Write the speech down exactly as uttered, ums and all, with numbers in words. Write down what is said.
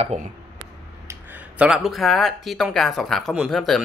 ผม สำหรับลูกค้าที่ต้องการสอบถามข้อมูลเพิ่มเติม